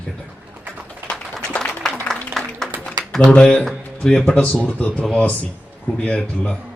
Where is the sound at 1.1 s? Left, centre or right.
Centre.